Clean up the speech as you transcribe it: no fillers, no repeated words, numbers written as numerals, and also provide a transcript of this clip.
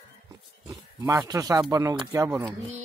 Master साहब बनोगे, क्या बनोगे?